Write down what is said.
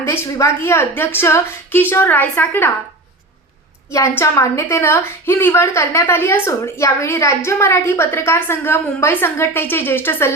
खानदेश विभागीय अध्यक्ष किशोर रायसाकडा यांच्या मान्यतेनं ही निवड करण्यात आली असून यावेळी राज्य मराठी पत्रकार संघ मुंबई संघटनेचे ज्येष्ठ